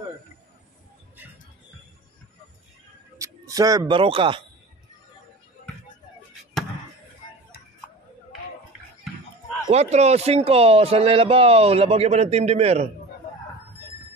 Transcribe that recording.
Serve Baroka. 4-5 sa Labaw. Labaw pa ng Team Dimer.